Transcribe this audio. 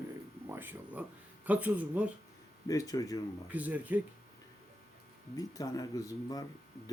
Maşallah. Kaç çocuk var? Beş çocuğum var. Kız erkek? Bir tane kızım var.